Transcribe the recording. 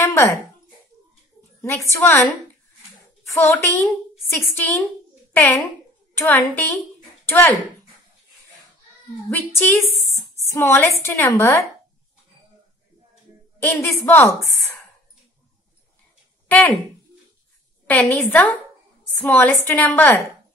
Number. Next one, 14, 16, 10, 20, 12. Which is smallest number in this box? 10. 10 is the smallest number.